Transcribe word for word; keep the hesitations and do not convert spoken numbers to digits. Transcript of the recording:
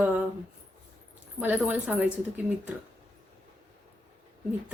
मला तुम्हाला सांगायचं होतं की मित्र मित्र.